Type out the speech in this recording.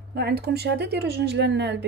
ما عندكمش هذا ديروا جنجلان.